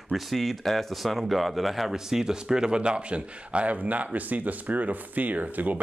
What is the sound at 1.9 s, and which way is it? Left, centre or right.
Speech, centre.